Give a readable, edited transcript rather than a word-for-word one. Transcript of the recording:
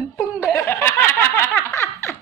Tung deh.